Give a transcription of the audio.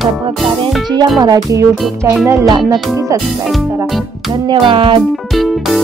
सफर ताऱ्यांची या मराठी यूट्यूब चॅनलला नक्की सबस्क्राईब करा. धन्यवाद.